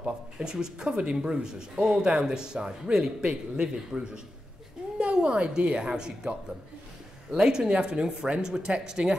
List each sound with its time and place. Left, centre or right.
0.4 s a woman's voice: centre